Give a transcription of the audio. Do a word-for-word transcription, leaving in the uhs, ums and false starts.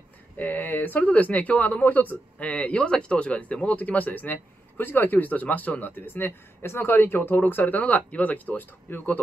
えー、それとですね、今日はあのもう一つ、えー、岩崎投手がですね、戻ってきましたですね。藤川球児投手抹消になってですね、その代わりに今日登録されたのが岩崎投手ということ。